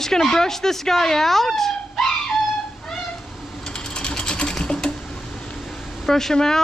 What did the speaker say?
Just gonna brush this guy out. Brush him out.